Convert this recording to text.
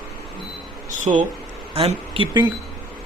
So I am keeping